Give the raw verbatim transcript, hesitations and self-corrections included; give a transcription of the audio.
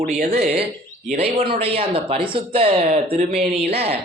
கூடியது இறைவனுடைய அந்த பரிசுத்த திருமேனியில.